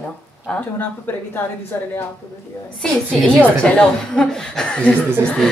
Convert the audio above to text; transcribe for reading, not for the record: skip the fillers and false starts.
Ah? C'è un'app per evitare di usare le app, praticamente. Sì, io ce l'ho. Esiste, esiste.